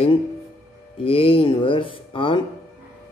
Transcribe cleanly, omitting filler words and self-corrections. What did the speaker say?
A inverse on.